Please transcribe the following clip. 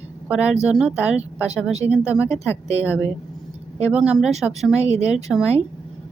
করার জন্য তার পাশাপাশি কিন্তু আমাকে থাকতেই হবে। এবং আমরা সবসময় ঈদের সময়।